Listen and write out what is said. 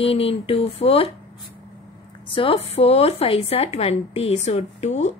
Into 4. So 4 5 are 20. So 2.